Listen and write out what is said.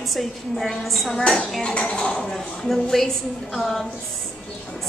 So you can wear it in the summer and in the fall. And the lace and